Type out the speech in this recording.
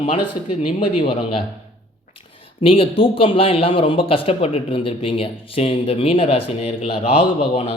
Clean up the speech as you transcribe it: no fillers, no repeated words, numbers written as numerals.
மனசுக்கு நிம்மதி வருங்க. நீங்கள் தூக்கம்லாம் இல்லாமல் ரொம்ப கஷ்டப்பட்டுட்டு இருந்திருப்பீங்க. இந்த மீனராசி நேயர்கள்லாம் ராகு பகவான்.